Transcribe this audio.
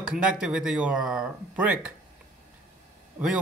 Connect with your brick. When you